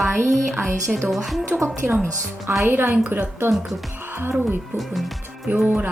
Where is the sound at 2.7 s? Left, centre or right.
Right.